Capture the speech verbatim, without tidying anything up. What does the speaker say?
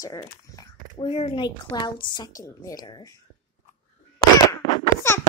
We're Night Cloud's second litter. What's that?